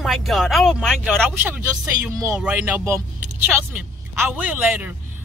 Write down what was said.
My God, oh my God, I wish I could just say you more right now, but trust me, I will later.